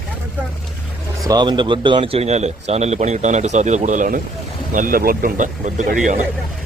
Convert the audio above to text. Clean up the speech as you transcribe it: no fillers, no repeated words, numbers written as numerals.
സ്രാവിന്റെ blood കാണിച്ചു കഴിഞ്ഞാൽ ചാനലിൽ പണി കിട്ടാനായിട്ട് സാധ്യത കൂടുതലാണ്. നല്ല ബ്ലഡുണ്ട്, ബ്ലഡ് കഴിയാണ്.